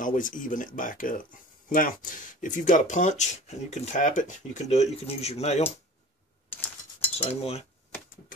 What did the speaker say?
Always even it back up. Now, if you've got a punch and you can tap it, you can do it. You can use your nail. Same way.